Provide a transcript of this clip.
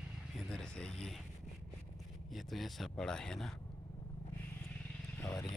इधर से ये तो ऐसा पड़ा है ना। और।